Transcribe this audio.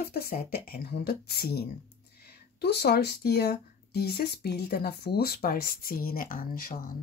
Auf der Seite 110. Du sollst dir dieses Bild einer Fußballszene anschauen.